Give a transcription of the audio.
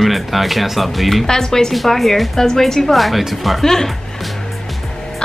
I can't stop bleeding. That's way too far here. That's way too far. Way too far. Yeah.